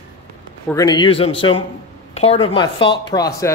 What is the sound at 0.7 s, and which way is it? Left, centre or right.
Speech, centre.